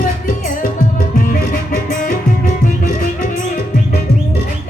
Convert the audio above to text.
ಬಂದಿಯ ಮಾವ. ಹೂ ಅಂತ.